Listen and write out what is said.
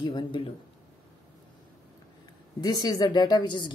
Given below. This is the data which is